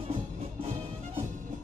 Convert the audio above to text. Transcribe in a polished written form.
(no speech)